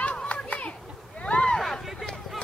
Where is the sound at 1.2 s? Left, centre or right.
Left.